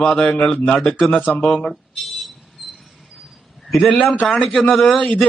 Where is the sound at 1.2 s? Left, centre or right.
Left.